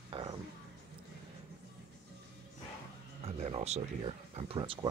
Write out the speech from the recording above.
And then also here, and Prince.